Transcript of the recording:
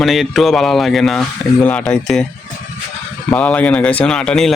মানে একটুও ভালো লাগে না এগুলো আটাইতে, ভালো লাগে না গাইস। এখন আটানি।